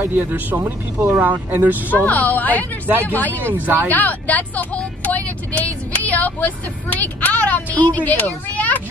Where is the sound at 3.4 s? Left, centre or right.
Right.